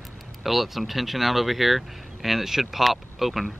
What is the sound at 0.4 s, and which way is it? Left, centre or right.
Speech, centre.